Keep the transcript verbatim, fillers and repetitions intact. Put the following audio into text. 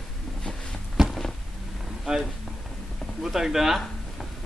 Ay, butang na.